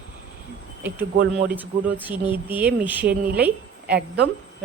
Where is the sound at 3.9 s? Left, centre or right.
Right.